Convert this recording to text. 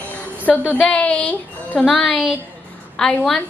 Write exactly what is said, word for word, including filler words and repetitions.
So today, tonight, I want